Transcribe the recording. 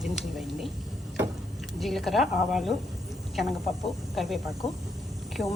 దినుసులు వేయండి. జీలకర్ర, ఆవాలు, శనగపప్పు, కరివేపాకు, క్యూమిన్.